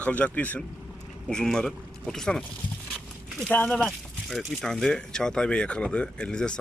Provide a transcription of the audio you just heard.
Yakalayacak değilsin. Uzunları. Otursana. Bir tane de ben. Evet, bir tane de Çağatay Bey yakaladı. Elinize sağlık.